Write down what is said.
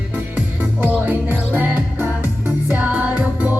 Ой, нелегка ця робота.